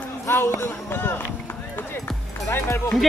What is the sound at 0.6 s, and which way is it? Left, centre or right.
Speech, left.